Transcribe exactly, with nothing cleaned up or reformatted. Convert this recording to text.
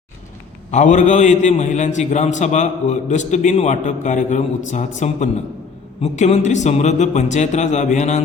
आवरगाव येथे महिलांची ग्रामसभा व डस्टबिन वाटप कार्यक्रम उत्साहात संपन्न. मुख्यमंत्री समृद्ध पंचायत राज अभियाना.